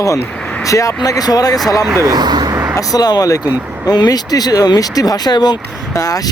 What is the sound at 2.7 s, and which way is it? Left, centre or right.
Speech, left.